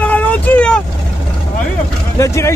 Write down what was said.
Ralenti, hein. Ah oui, la direction.